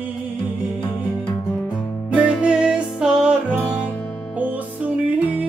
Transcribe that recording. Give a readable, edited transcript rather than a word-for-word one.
내 사랑 고순이.